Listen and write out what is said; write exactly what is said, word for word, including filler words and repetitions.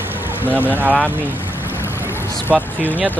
Benar-benar alami. Spot view-nya tuh.